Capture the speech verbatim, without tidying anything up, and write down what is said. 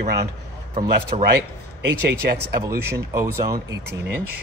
Around from left to right, H H X Evolution Ozone eighteen inch.